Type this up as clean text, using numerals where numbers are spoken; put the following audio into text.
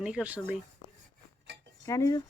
નીકળશું બે. ક્યાં નીકળું?